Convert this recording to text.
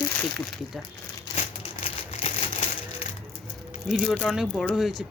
এই কুর্তিটা। ভিডিওটা অনেক বড় হয়েছে।